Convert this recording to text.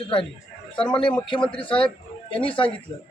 राहिली. सन्माननीय मुख्यमंत्री साहेब यांनी सांगितलं.